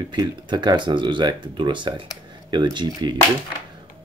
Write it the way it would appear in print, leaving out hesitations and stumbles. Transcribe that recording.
Bir pil takarsanız özellikle Duracell ya da GP gibi.